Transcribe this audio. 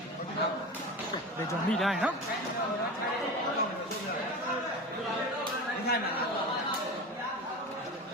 လေကျွန်မိတိုင်းနော်။